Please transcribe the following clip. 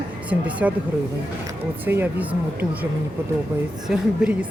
70 гривень. Оце я візьму, дуже мені подобається. Бріз.